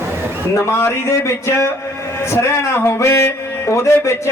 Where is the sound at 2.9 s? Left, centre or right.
Left.